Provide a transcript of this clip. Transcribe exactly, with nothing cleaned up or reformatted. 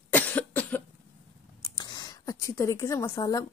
अच्छी तरीके से मसाला।